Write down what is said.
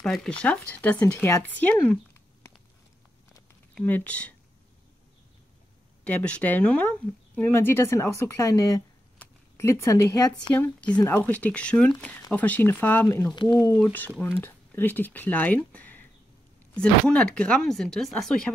Bald geschafft. Das sind Herzchen mit der Bestellnummer. Wie man sieht, das sind auch so kleine glitzernde Herzchen. Die sind auch richtig schön. Auch verschiedene Farben in Rot und richtig klein. Sind 100 Gramm sind es. Achso, ich habe